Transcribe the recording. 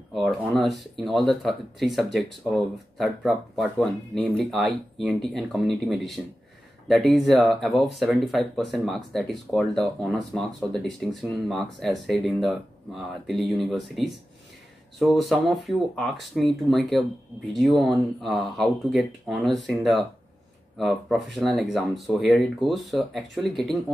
Or honors in all the three subjects of third part 1, namely eye, ENT and community medicine. That is above 75% marks, that is called the honors marks or the distinction marks as said in the Delhi universities. So some of you asked me to make a video on how to get honors in the professional exam. So here it goes. So actually getting